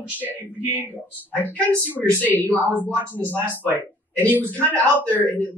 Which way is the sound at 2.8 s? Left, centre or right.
Left.